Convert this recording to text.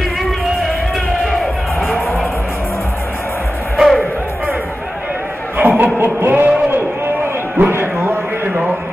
Hey, hey. Ho, ho, ho, ho. We're getting right in, you know.